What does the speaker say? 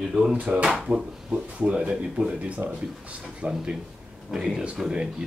You don't put full like that. You put like this, a bit slanting. Then you just go there and eat.